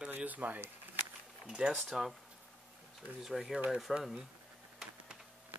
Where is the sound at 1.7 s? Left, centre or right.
Centre.